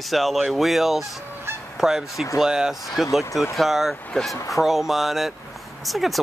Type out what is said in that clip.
Alloy wheels, privacy glass, good look to the car, got some chrome on it. Looks like it's a